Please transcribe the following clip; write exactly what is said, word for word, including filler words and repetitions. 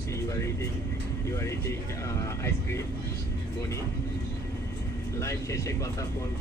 You are eating you are eating ice cream, Boni. Live শেষে কথা phone.